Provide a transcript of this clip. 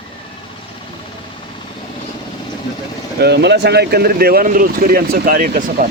मला सांगा, एकंदरीत देवानंद रोचकर यांचं कार्य कसं पाहता?